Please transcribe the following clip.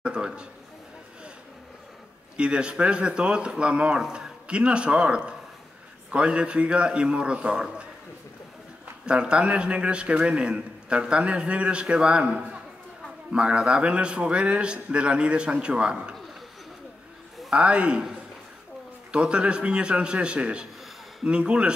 A tots. I després de tot, la mort. Quina sort! Coll de figa i morro tort. Tartanes negres que venen, tartanes negres que van. M'agradaven les fogueres de la nit de Sant Joan. Ai, totes les vinyes enceses, ningú les